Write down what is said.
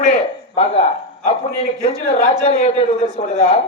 బాగా. అప్పుడు నేను గెలిచిన రాజ్యాలు ఏంటో తెలుసుకోలేదా?